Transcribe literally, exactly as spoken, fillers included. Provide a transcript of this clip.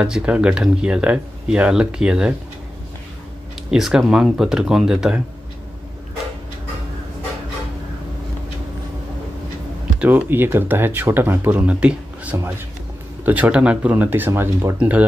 राज्य का गठन किया जाए या अलग किया जाए, इसका मांग पत्र कौन देता है? तो ये करता है छोटा नागपुर उन्नति समाज। तो छोटा नागपुर उन्नति समाज इंपॉर्टेंट हो।